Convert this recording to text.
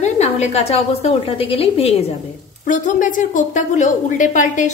না হলে কাঁচা অবস্থা উল্টাতে গেলেই ভেঙে যাবে। প্রথম ব্যাচের কোপ্তাগুলো উল্টে পাল্টে